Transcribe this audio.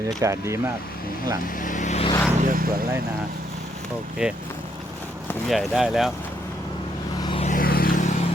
รรยากาศดีมากนี่ข้างหลัง เยอะสวนไร่นา โอเค ลุงใหญ่ได้แล้ว